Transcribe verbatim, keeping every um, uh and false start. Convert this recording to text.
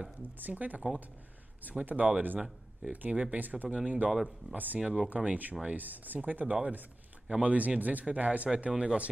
cinquenta conto, cinquenta dólares, né? Quem vê pensa que eu tô ganhando em dólar assim loucamente, mas cinquenta dólares. É uma luzinha de duzentos e cinquenta reais, você vai ter um negocinho.